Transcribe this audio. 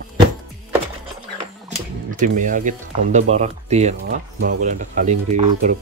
ඉතින් මෙයාගෙත් හොඳ බරක් තියෙනවා. මම ඔයගොල්ලන්ට කලින් රිවිව් කරපු.